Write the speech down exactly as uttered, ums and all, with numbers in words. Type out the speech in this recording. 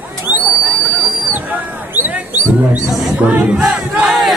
Relax.